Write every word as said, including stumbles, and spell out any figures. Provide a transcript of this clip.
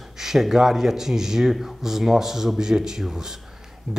chegar e atingir os nossos objetivos.